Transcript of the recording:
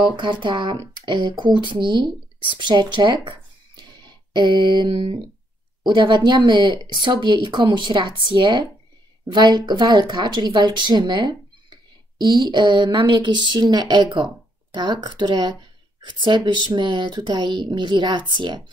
Karta kłótni, sprzeczek. Udowadniamy sobie i komuś rację, walka, czyli walczymy i mamy jakieś silne ego, tak, które chce, byśmy tutaj mieli rację.